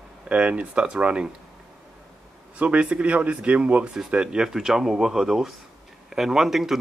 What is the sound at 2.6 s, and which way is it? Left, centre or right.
Speech, right.